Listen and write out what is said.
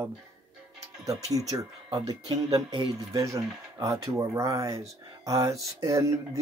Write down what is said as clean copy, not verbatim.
the future of the Kingdom Age vision to arise. And